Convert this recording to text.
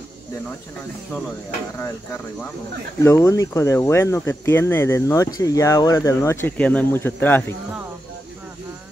De noche no es solo de agarrar el carro y vamos. Lo único de bueno que tiene de noche, ya a horas de la noche, que no hay mucho tráfico. No. Ajá.